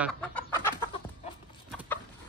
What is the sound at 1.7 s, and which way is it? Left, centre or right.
Chicken, centre.